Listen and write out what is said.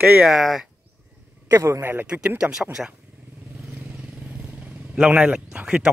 Cái vườn này là chú Chính chăm sóc làm sao? Lâu nay là khi trồng.